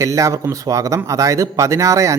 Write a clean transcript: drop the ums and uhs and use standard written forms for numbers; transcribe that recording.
എല്ലാവർക്കും സ്വാഗതം. അതായത് 16.